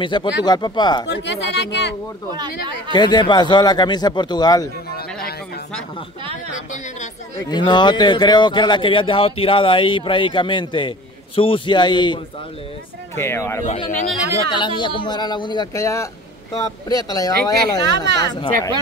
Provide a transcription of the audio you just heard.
Camisa de Portugal, papá. ¿Por qué será que? ¿Qué te pasó a la camisa de Portugal? No te creo que era la que habías dejado tirada ahí prácticamente. Sucia ahí. Qué barbaridad. Yo hasta la mía, como era la única que ya toda prieta la llevaba ya la dejé en la casa.